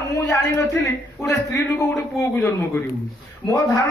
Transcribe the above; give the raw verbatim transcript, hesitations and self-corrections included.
ମୁଁ ଜାଣିନଥିଲି ଗୋଟେ ସ୍ତ୍ରୀ ଲୋକ ଗୋଟେ ପୁଅକୁ ଜନ୍ମ କରିବ। ମୋ ଧାରଣା।